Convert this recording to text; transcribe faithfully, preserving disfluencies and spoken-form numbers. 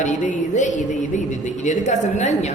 இது இது இது இது இது இது இது எதுக்காக சொல்றேன்னா.